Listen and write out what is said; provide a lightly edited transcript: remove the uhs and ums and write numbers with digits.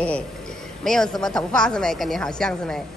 没有什么头发是没？跟你好像是没？